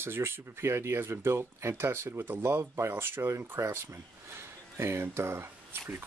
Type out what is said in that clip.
It says your SuperPID has been built and tested with the love by Australian craftsmen. And it's pretty cool.